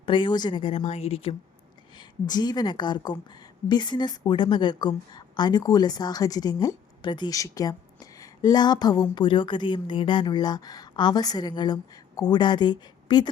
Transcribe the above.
പ്രയോജനകരമായിരിക്കും. ജീവനക്കാർക്കും ബിസിനസ് ഉടമകൾക്കും അനുകൂല സാഹചര്യങ്ങൾ പ്രതീക്ഷിക്കാം. ലാഭവും പുരോഗതിയും നേടാനുള്ള അവസരങ്ങളും കൂടാതെ.